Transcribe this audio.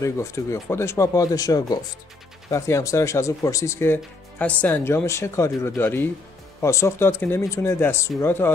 گفتگوی خودش با پادشاه گفت. وقتی همسرش از او پرسید که قصد انجام چه کاری رو داری، پاسخ داد که نمی‌تونه دستورات.